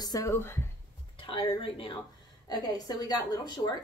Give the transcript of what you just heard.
So tired right now. Okay, so we got little shorts.